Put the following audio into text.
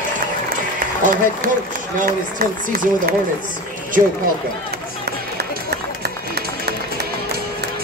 Our head coach, now in his 10th season with the Hornets, Joe Palka.